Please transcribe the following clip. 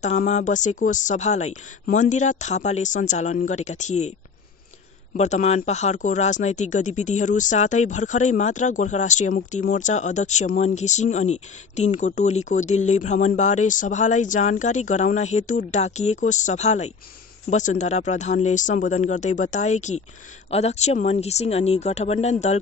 अध्यक्षतामा बसेको सभालाई मन्दिरा थापाले सञ्चालन गरेका थिए। वर्तमान पहाड़को राजनैतिक गतिविधिहरू साथै भर्खरै मात्र गोर्खा राष्ट्रिय मुक्ति मोर्चा अध्यक्ष मन घिसिङ अनि तिनको टोलीको दिल्ली भ्रमणबारे सभालाई जानकारी गराउन हेतु डाकिएको सभालाई वसुन्धरा प्रधानले सम्बोधन गर्दै बताए कि अध्यक्ष मन घिसिङ अनि गठबन्धन दल।